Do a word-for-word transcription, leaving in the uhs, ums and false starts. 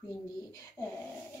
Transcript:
Quindi eh,